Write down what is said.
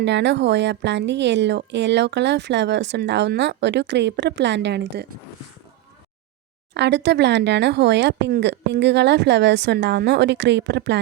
ആണ് Hoya plant yellow colour flowers ഉണ്ടാവുന്ന ഒരു ക്രീപ്പർ പ്ലാന്റാണിത്. അടുത്ത പ്ലാന്റാണ് Hoya pink. Pink colour flowers ഉണ്ടാവുന്ന ഒരു ക്രീപ്പർ പ്ലാന്റ്.